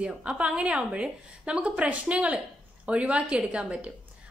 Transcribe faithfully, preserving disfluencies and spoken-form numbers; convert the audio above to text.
ആവും. അപ്പൊ അങ്ങനെ ആവുമ്പോൾ നമുക്ക് പ്രശ്നങ്ങൾ ഒഴിവാക്കിയെടുക്കാൻ പറ്റും.